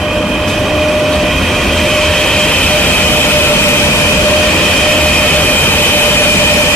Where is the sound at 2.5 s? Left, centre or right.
Left.